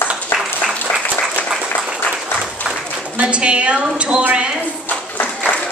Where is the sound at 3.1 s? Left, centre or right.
Right.